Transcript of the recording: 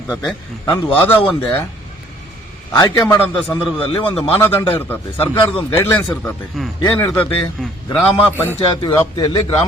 ಇರ್ತತೆ. ನಂದು ವಾದ ಒಂದೇ, ಆಯ್ಕೆ ಮಾಡಂತ ಸಂದರ್ಭದಲ್ಲಿ ಒಂದು ಮಾನದಂಡ ಇರ್ತತಿ, ಸರ್ಕಾರದ ಒಂದು ಗೈಡ್ಲೈನ್ಸ್ ಇರ್ತತಿ. ಏನಿರ್ತತಿ? ಗ್ರಾಮ ಪಂಚಾಯತಿ ವ್ಯಾಪ್ತಿಯಲ್ಲಿ ಗ್ರಾಮ.